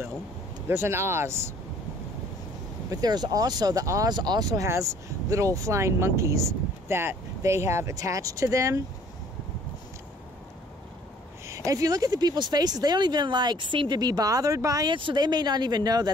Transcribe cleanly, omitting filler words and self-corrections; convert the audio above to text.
There's an Oz. But there's also, the Oz also has little flying monkeys that they have attached to them. And if you look at the people's faces, they don't even like seem to be bothered by it. So they may not even know that.